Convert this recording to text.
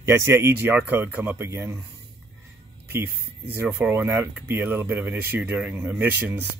Yeah, I see that EGR code come up again. P041, that could be a little bit of an issue during emissions.